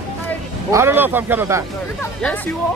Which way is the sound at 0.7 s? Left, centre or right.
Centre.